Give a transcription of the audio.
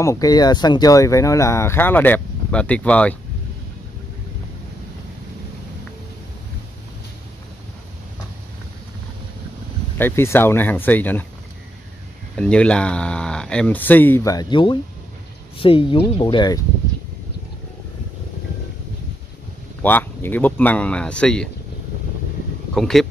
Một cái sân chơi phải nói là khá là đẹp và tuyệt vời. Cái phía sau này hàng si nữa nè. Hình như là em si và dúi, si dúi bộ đề. Wow, những cái búp măng mà si khủng khiếp.